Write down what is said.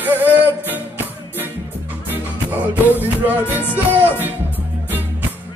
Head. Although the running slow.